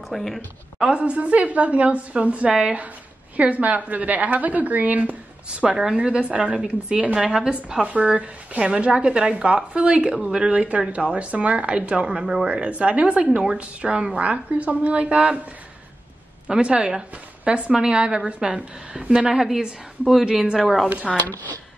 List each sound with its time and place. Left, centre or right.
0.1 s a woman's voice: centre
0.7 s a woman's voice: centre
5.5 s speech: centre
7.2 s a woman's voice: centre
10.1 s a woman's voice: centre
16.4 s a woman's voice: right; by 20.9 s centre